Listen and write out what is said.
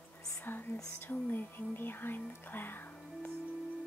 The sun's still moving behind the clouds.